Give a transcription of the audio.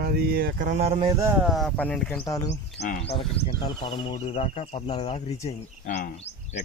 అది ఎకరన్నర మీద 12 quintal, 11 quintal, 13 దాకా 14 దాకా రీచ్ అయింది.